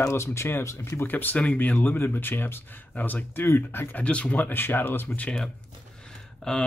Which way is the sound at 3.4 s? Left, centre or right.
Left.